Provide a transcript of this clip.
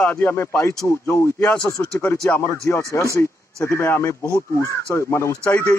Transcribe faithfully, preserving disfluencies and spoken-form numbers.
ଆଜି ଆମେ ପାଇଛୁ, ଯେଉଁ ଇତିହାସ ସୃଷ୍ଟି କରିଛି ଆମର ଝିଅ ଶ୍ରେୟସୀ, ସେଥିପାଇଁ ଆମେ ବହୁତ ମାନେ ଉତ୍ସାହିତ।